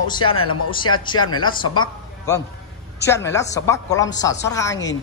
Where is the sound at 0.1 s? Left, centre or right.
Centre.